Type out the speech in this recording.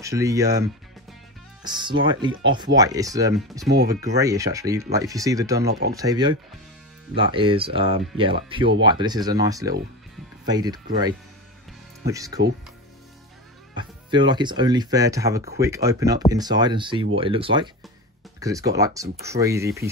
Actually slightly off-white. It's more of a greyish actually. Like if you see the Dunlop Octavio, that is yeah, like pure white, but this is a nice little faded grey, which is cool. I feel like it's only fair to have a quick open up inside and see what it looks like, because it's got like some crazy